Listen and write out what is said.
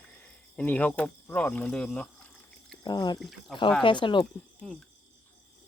อันนี้เขาก็รอดเหมือนเดิมเนาะ รอด เอา เขาแค่สลบ อืม